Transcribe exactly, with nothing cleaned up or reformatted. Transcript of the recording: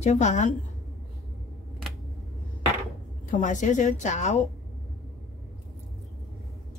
椒粉，同埋少少爪。